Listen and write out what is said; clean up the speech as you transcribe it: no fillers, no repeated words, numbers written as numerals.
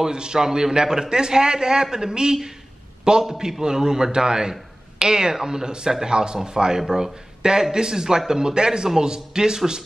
Always a strong believer in that. But if this had to happen to me, both the people in the room are dying, and I'm gonna set the house on fire, bro. That is the most disrespectful.